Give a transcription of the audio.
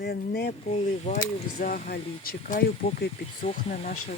Не поливаю взагалі. Чекаю, поки підсохне наша.